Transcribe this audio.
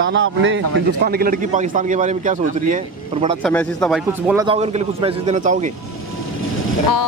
जाना आपने हिंदुस्तान की लड़की पाकिस्तान के बारे में क्या सोच रही है, और बड़ा अच्छा मैसेज था भाई। कुछ बोलना चाहोगे उनके लिए, कुछ मैसेज देना चाहोगे?